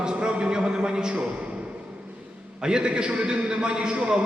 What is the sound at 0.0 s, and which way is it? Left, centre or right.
A man's voice, right.